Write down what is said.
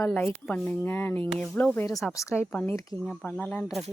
Like பண்ணுங்கள். நீங்கள் எவ்வளோ பேர் சப்ஸ்கிரைப் பண்ணியிருக்கீங்க, பண்ணலைன்றது.